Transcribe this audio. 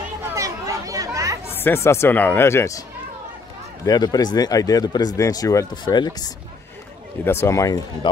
Sensacional, né, gente? A ideia do presidente Wellington Félix e da sua mãe.